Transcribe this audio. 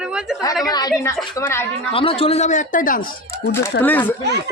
আমরা চলে যাবো, একটাই ডান্স। প্লিজ।